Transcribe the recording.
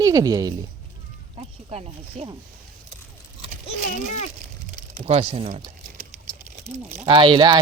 કરી આયેલી. કશું કાને હશે હમ. કશે નોટ. આ.